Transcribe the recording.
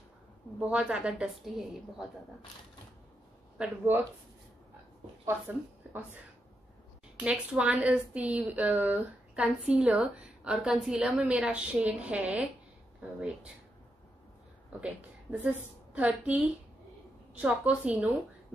बहुत ज़्यादा डस्टी है ये, बहुत ज़्यादा, but works awesome awesome. Next one is the concealer, और कंसीलर में मेरा शेड है, wait, okay, this is 30 Chococino.